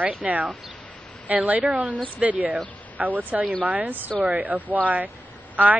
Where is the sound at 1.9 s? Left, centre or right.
Left.